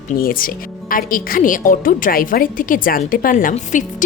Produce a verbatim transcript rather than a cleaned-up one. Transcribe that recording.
নিয়েছে। আর এখানে অটো ড্রাইভারের থেকে জানতে পারলাম ফিফটি।